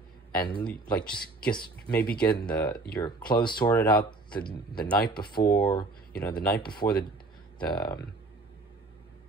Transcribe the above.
And like just maybe getting your clothes sorted out the night before, you know, the night before the